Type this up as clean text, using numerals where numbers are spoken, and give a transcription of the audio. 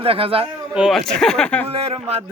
দেখা যায়। ও আচ্ছা। ফুলের মাধ্যমে।